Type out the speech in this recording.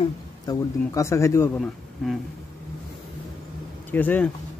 তারপর দিব, কাঁচা খাইতে পারবো না। ঠিক আছে।